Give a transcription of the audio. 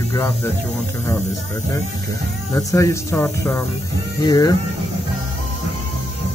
Graft that you want to harvest, okay? Okay. Let's say you start from here.